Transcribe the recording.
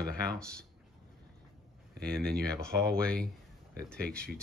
Of the house. And then you have a hallway that takes you